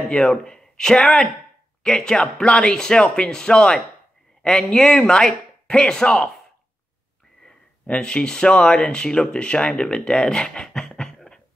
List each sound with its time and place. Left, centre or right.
0.3 s speech: centre
7.8 s speech: left
10.9 s a sound: centre